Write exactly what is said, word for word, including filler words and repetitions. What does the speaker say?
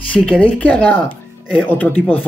Si queréis que haga eh, otro tipo de